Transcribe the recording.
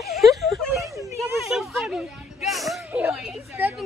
That was so funny. Go.